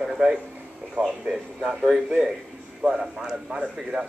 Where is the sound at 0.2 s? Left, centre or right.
Centre.